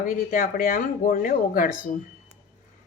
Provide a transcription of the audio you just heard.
આવી રીતે આપણે આમ ગોળને ઓગાળશું.